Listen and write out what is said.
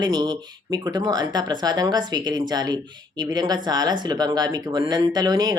మీ కుటుంబం అంతా ప్రసాదంగా స్వీకరించాలి. ఈ విధంగా చాలా సులభంగా మీకు ఉన్నంతలోనే.